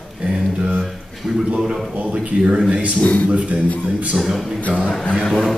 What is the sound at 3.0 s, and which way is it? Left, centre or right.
Speech, left.